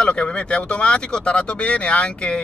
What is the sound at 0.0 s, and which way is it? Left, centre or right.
Speech, left.